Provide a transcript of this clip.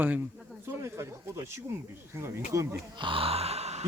선에까지 갖고 오다 시공비 생각 인건비. 아.